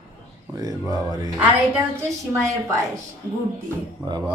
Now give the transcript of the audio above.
ওরে বাবা রে। আর এটা হচ্ছে সিমাইয়ের পায়েস গুড় দিয়ে। বাবা।